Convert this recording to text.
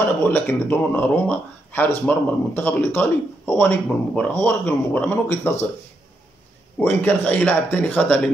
أنا بقول لك ان دوناروما حارس مرمى المنتخب الإيطالي هو نجم المباراة، هو رجل المباراة من وجهه نظري، وان كان اي لاعب تاني خدها.